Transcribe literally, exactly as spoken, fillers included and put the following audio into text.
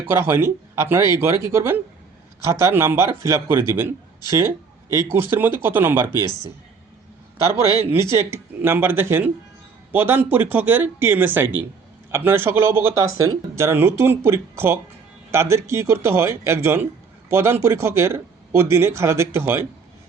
করা হয়নি। আপনারা এই ঘরে কী করবেন? খাতার number fill up করে দিবেন, সে এই কোর্সের মধ্যে কত নাম্বার পেয়েছে। তারপরে নিচে একটি নাম্বার দেখেন, প্রধান পরীক্ষকের টিএমএস আইডি। আপনারা সকলে অবগত আছেন, যারা নতুন পরীক্ষক তাদের কি করতে হয়? একজন প্রধান পরীক্ষকের অধীনে খাতা দেখতে হয়।